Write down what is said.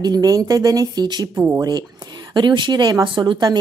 Benefici puri. Riusciremo assolutamente.